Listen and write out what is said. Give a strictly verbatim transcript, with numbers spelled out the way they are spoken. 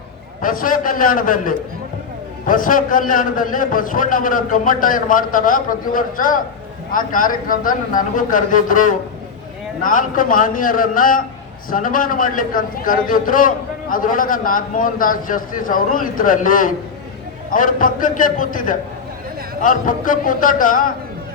ಬಸವ ಕಲ್ಯಾಣದಲ್ಲಿ ಬಸವ ಕಲ್ಯಾಣದಲ್ಲಿ ಬಸವಣ್ಣವರ ಕಮ್ಮಟ ಏನು ಮಾಡ್ತಾರ ಪ್ರತಿ ವರ್ಷ, ಆ ಕಾರ್ಯಕ್ರಮದಲ್ಲಿ ನನಗೂ ಕರೆದಿದ್ರು. ನಾಲ್ಕು ಮಹನೀಯರನ್ನ ಸನ್ಮಾನ ಮಾಡ್ಲಿಕ್ಕೆ ಅಂತ ಕರೆದಿದ್ರು. ಅದ್ರೊಳಗ ನಾಗಮೋಹನ್ ದಾಸ್ ಜಸ್ಟಿಸ್ ಅವರು ಇದ್ರಲ್ಲಿ. ಅವ್ರ ಪಕ್ಕಕ್ಕೆ ಕೂತಿದ್ದೆ. ಅವ್ರ ಪಕ್ಕಕ್ಕೆ ಕೂತಾಗ.